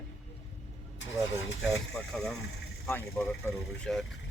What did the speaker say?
Burada olacağız. Bakalım hangi balıklar olacak.